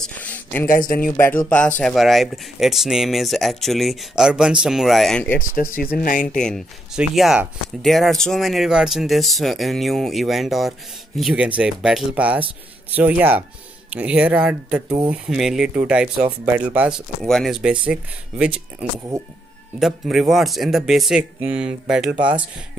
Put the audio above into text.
And guys, the new battle pass have arrived. Its name is actually Urban Samurai and it's the season 19. So yeah, there are so many rewards in this new event, or you can say battle pass. So yeah, here are the mainly two types of battle pass. One is basic, which the rewards in the basic battle pass.